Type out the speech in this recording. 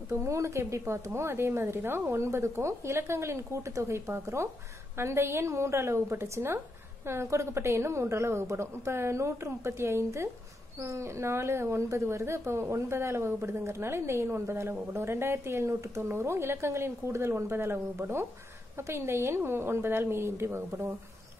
இப்போ 3க்கு எப்படி பார்த்தோமோ அதே மாதிரி தான் 9க்கும் இலக்கங்களின் கூட்டுத்தொகை பார்க்குறோம். அந்த எண் 3ஆல் வகுப்பட்டுச்சுன்னா கொடுக்கப்பட்ட எண்ணும் 3ஆல் வகுப்படும். இப்போ 135 4 9 வருது. அப்போ 9ஆல் வகுப்படுதுங்கிறதுனால இந்த எண் 9ஆல் வகுப்படும். 2790 இலக்கங்களின் கூடுதல் 9ஆல் வகுப்படும். அப்போ இந்த எண் 9ஆல் மீதியின்றி வகுப்படும்.